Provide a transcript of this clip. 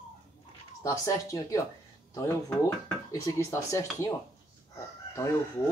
Está certinho aqui, ó. Então eu vou, esse aqui está certinho, ó. Então eu vou.